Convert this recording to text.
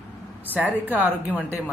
శారీరక ఆరోగ్యం అంటే.